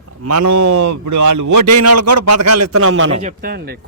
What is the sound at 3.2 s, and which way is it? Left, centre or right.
Speech, right.